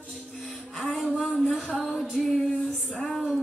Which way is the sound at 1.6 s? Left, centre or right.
Centre.